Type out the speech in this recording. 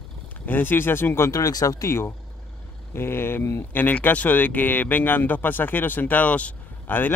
Es decir, se hace un control exhaustivo. En el caso de que vengan dos pasajeros sentados adelante.